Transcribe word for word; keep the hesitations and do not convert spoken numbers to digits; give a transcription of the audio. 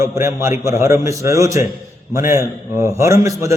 પ્રેમ મારી પર હર હંમેશ રહ્યો છે. મને અ, હર હંમેશ મદદ.